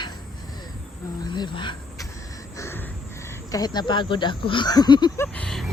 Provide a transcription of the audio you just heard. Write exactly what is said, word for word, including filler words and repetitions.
Oh, di ba? Kahit napagod ako.